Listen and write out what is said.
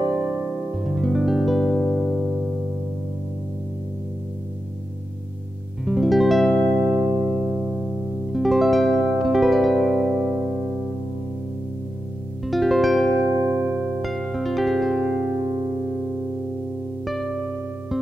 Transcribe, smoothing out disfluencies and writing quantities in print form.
(no speech)